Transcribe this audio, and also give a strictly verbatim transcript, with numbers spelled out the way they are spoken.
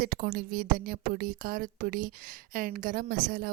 ಇಟ್ಕೊಂಡಿದ್ವಿ, ಧನಿಯಾ ಪುಡಿ, ಖಾರದ ಪುಡಿ ಆ್ಯಂಡ್ ಗರಂ ಮಸಾಲ.